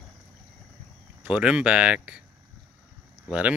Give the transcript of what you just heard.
Put him back. Let him.